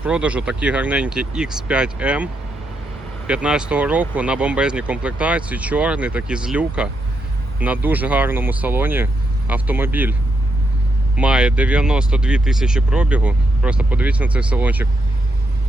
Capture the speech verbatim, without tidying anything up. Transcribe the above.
Продажу такий гарненький X п'ять M п'ятнадцятого року на бомбезній комплектації, чорний, такий з люка, на дуже гарному салоні. Автомобіль має дев'яносто дві тисячі пробігу. Просто подивіться на цей салончик.